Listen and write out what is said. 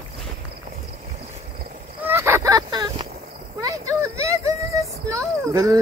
When I do this, this is a snow. This.